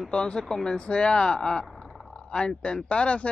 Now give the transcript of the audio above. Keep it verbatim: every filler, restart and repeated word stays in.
Entonces comencé a, a, a intentar hacer.